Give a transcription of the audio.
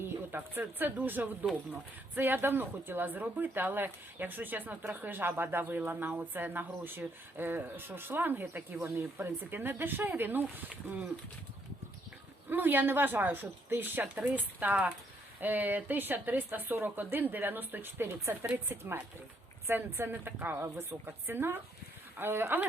І отак, це дуже вдобно. Це я давно хотіла зробити, але, якщо чесно, трохи жаба давила на оце, на гроші, що шланги такі вони, в принципі, не дешеві. Ну, я не вважаю, що 1300, 1341,94, це 30 метрів. Це не така висока ціна. Але